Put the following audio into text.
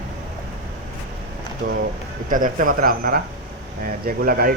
তো এটা দেখতে পাত্রা আপনারা, যেগুলা গাড়ি।